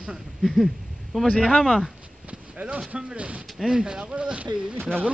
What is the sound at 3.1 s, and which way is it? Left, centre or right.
Speech, right.